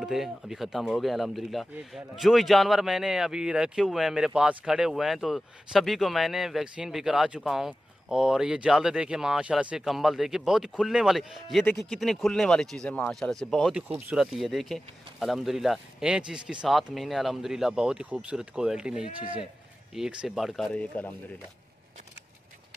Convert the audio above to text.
थे, अभी ख़त्म हो गए अल्हम्दुलिल्लाह। जो ही जानवर मैंने अभी रखे हुए हैं, मेरे पास खड़े हुए हैं, तो सभी को मैंने वैक्सीन भी करा चुका हूँ। और ये जाल देखिए माशाल्लाह से, कंबल देखिए बहुत ही खुलने वाले, ये देखिए कितनी खुलने वाली चीज़ें माशाल्लाह से, बहुत ही खूबसूरत। ये देखें अल्हम्दुलिल्लाह, ये चीज़ की 7 महीने अल्हम्दुलिल्लाह बहुत ही खूबसूरत क्वालिटी में ये चीज़ें एक से बढ़कर एक अल्हम्दुलिल्लाह।